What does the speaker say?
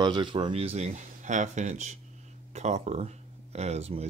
Project where I'm using 1/2 inch copper as my